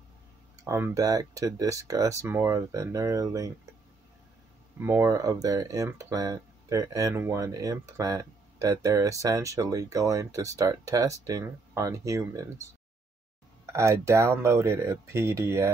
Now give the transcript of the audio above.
I'm back to discuss more of the Neuralink, more of their implant, their N1 implant that they're essentially going to start testing on humans. I downloaded a PDF.